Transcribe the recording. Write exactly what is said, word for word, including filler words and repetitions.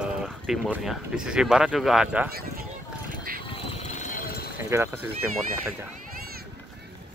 Timurnya. Di sisi barat juga ada. Ini kita ke sisi timurnya saja.